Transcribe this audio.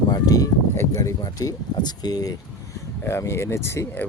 মাটি, এক গাড়ি মাটি আজকে আমি এনেছি।